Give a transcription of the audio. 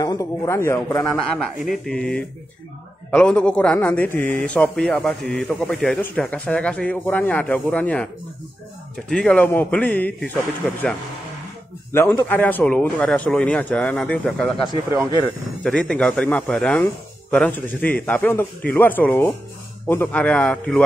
Untuk ukuran ya ukuran anak-anak ini di, kalau untuk ukuran nanti di Shopee apa di Tokopedia itu sudah saya kasih ukurannya, ada ukurannya. Jadi kalau mau beli di Shopee juga bisa. Nah, untuk area Solo ini aja nanti udah kasih free ongkir. Jadi tinggal terima barang, barang sudah jadi. Tapi untuk di luar Solo, untuk area di luar